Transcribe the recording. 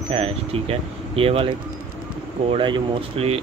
Hash, ठीक है। ये वाले कोड है जो मोस्टली।